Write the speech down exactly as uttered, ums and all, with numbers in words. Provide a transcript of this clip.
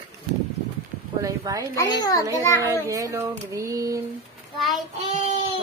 Kulay violet, kulay red, yellow, green. Right.